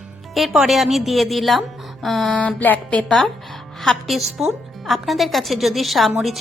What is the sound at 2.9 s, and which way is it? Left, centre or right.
Speech, left.